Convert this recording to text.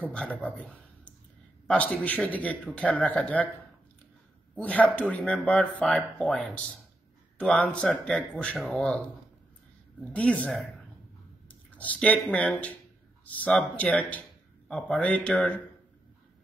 খুব ভালোভাবে। পাঁচটি বিষয়ের দিকে একটু খেয়াল রাখা যাক। We have to remember five points to answer tag question well. These are statement, subject, operator,